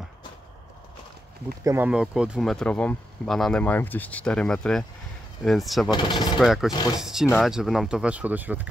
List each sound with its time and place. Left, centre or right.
1.6 s speech: centre
5.9 s speech: centre
6.4 s speech: centre